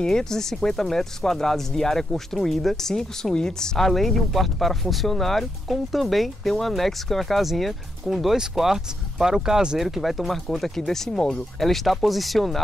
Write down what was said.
550 metros quadrados de área construída, 5 suítes, além de um quarto para funcionário, como também tem um anexo que é uma casinha com 2 quartos para o caseiro que vai tomar conta aqui desse imóvel. Ela está posicionada